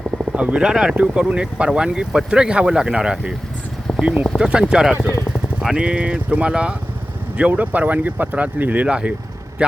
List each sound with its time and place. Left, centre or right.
0.3 s speech: centre